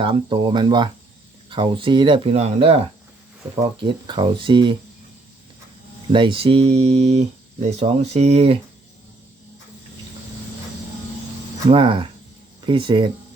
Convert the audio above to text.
ามโตแมันบ่ เข่าซีได้อพี่น้องเด้อเฉพาะกิจเข่าซี ได้ซีได้สองซี มา พิเศษ